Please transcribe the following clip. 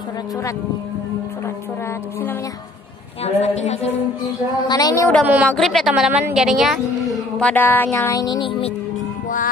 Surat-surat apa sih namanya? Ya, Al-Fatihah gitu. Karena ini udah mau maghrib ya teman-teman, jadinya pada nyalain ini mic.